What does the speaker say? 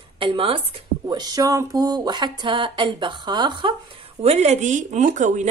الماسك والشامبو وحتى البخاخ، والذي مكونات.